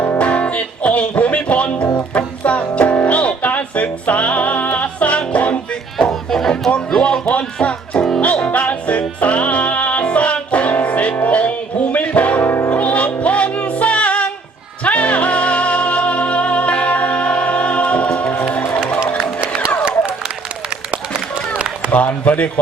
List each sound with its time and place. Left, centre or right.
0.2 s music: left
6.0 s a sound: centre
7.0 s music: left
12.4 s music: left
12.7 s music: left
19.1 s music: right
21.8 s a sound: left